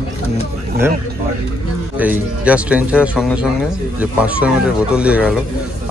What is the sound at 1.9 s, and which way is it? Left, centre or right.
Speech, centre.